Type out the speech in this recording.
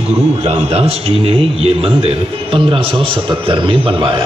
गुरु रामदास जी ने ये मंदिर 1577 में बनवाया।